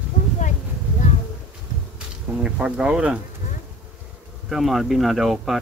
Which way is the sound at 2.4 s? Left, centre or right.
Centre.